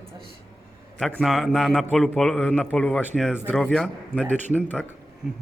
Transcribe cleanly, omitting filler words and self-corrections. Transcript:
Coś. Tak, na polu właśnie zdrowia medycznym, tak?